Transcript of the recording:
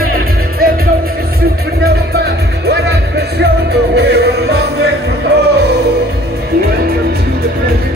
There goes the supernova. What up, Supernova? We're a long way from home. Welcome to the pleasure.